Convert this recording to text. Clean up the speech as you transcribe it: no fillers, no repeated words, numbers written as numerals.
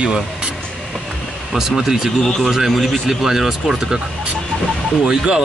Посмотрите, глубоко уважаемые любители планерного спорта, как... Ой, гала.